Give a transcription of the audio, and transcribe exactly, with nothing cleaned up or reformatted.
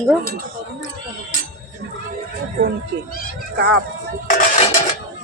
গো। কোন কি কাপ।